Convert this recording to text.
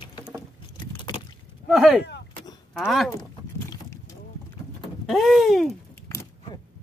Hei. Hah? Hei.